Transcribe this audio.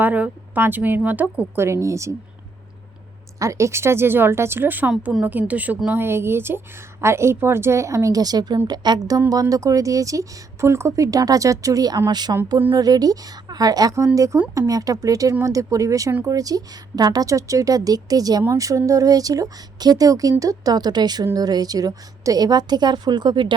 আবারও 5 মিনিট মতো কুক করে নিয়েছি। আর এক্সট্রা যে জলটা ছিল সম্পূর্ণ কিন্তু শুকনো হয়ে গিয়েছে। আর এই পর্যায়ে আমি গ্যাসের ফ্লেমটা একদম বন্ধ করে দিয়েছি। ফুলকপির ডাঁটা চচ্চড়ি আমার সম্পূর্ণ রেডি। আর এখন দেখুন আমি একটা প্লেটের মধ্যে পরিবেশন করেছি। ডাঁটা চচ্চড়িটা দেখতে যেমন সুন্দর হয়েছিল, খেতেও কিন্তু ততটাই সুন্দর হয়েছিল। তো এবার থেকে আর ফুলকপির